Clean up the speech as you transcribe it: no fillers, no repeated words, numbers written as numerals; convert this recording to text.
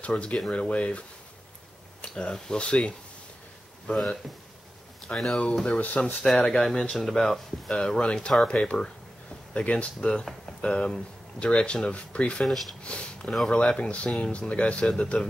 Towards getting rid of wave. We'll see. But I know there was some stat a guy mentioned about running tarpaper against the direction of pre-finished and overlapping the seams, and the guy said that the